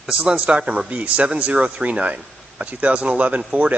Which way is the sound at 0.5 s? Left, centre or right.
Right.